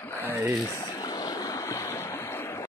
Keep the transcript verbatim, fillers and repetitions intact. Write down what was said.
É isso.